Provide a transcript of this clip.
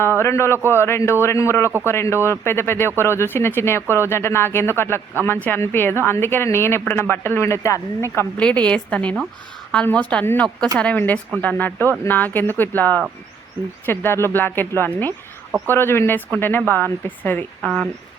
2 రోజులకు రెండు, 2-3 రోజులకు ఒక రెండు, పెద్ద పెద్ద ఒక రోజు, చిన్న చిన్న ఒక రోజు అంటే నాకెందుకు అట్లా మంచిగా అనిపించదు. అందుకనే నేను ఎప్పుడైనా బట్టలు పిండితే అన్నీ కంప్లీట్ చేస్తాను. నేను ఆల్మోస్ట్ అన్నీ ఒక్కసారే పిండేసుకుంటాను అన్నట్టు. నాకెందుకు ఇట్లా చెద్దర్లు, బ్లాంకెట్లు అన్నీ ఒక్కరోజు పిండేసుకుంటేనే బాగా అనిపిస్తుంది.